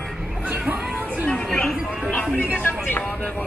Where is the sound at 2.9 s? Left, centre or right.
Left.